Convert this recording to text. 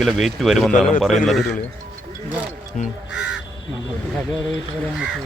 Kilo weight വരുമെന്നാണ് പറയുന്നത്. നമുക്ക് റേറ്റ് പറയാൻ പറ്റില്ല.